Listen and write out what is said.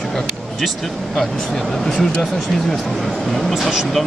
Как? 10 лет. А, 10 лет, да? То есть вы достаточно известны уже. Ну, достаточно давно.